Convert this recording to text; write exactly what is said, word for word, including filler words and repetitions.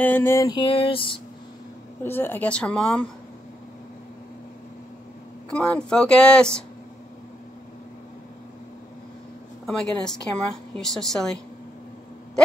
And then here's, what is it? I guess her mom. Come on, focus. Oh my goodness, camera, you're so silly.